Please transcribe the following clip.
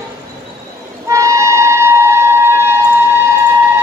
(no speech)